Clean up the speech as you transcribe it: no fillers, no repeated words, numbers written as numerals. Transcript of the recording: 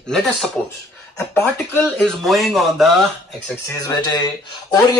Let us suppose a particle is moving on the x-axis बेटे और।